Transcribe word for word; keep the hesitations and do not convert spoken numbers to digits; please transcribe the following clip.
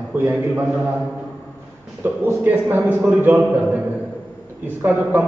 कोई एंगल बन रहा है, तो उस केस में हम इसको रिजॉल्व कर देंगे। तो इसका जो कम।